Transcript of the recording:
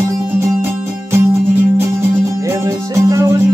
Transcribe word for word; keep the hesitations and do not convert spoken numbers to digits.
Ever since I was